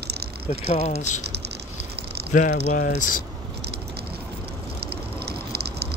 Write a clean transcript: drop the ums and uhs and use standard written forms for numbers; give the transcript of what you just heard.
because there was.